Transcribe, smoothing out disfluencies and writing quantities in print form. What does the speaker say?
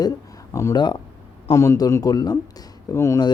আমরা আমন্ত্রণ করলাম এবং ওনাদের।